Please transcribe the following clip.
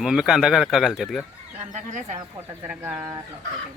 Mummy, कांदा का घालतात का? कांदा घालायचा, पोटात जरा गार लागतं.